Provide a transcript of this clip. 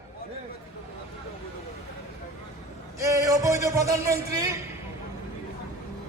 এই অবৈধ প্রধানমন্ত্রী।